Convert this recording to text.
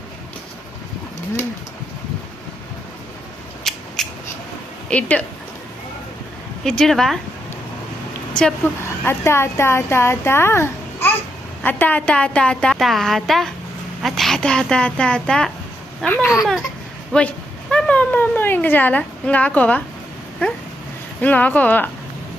ఇటు ఇచ్చుడవా చెప్పు. అత్త అత్త అత్త అత్త అత్త అత్త అత్త అత్త అత్త అత్త అత్త అత్త అత్త అత్త అమ్మ అమ్మ ఓయ్ అమ్మ అమ్మ అమ్మ. ఇంక చాలా, ఇంక ఆకోవా? ఇంక ఆకోవా?